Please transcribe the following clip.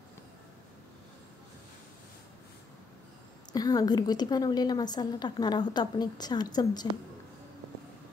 हा घरगुती बनवलेला मसाला टाकणार आहोत आपण एक 4 चमचे.